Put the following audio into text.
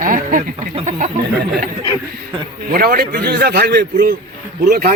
মোটামুটি পীযূষদা থাকবে, পুরো পুরো।